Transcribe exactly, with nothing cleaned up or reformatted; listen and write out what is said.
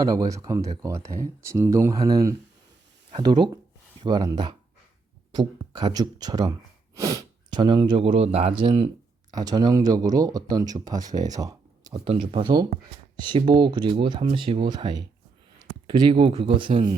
라고 해석하면 될 것 같아. 진동하는 하도록 유발한다. 북가죽처럼 전형적으로 낮은 아 전형적으로 어떤 주파수에서, 어떤 주파수? 십오 그리고 삼십오 사이. 그리고 그것은.